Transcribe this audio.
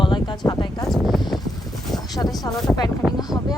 গলায় কাজ, হাতায় কাজ, সাথে সালোয়ারটা প্যান্ট কাটিং হবে।